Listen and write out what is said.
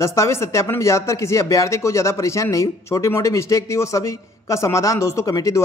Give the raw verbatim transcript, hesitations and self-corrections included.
दस्तावेज सत्यापन में ज़्यादातर किसी अभ्यर्थी को ज़्यादा परेशान नहीं हुई, छोटी मोटी मिस्टेक थी वो सभी का समाधान दोस्तों कमेटी द्वारा।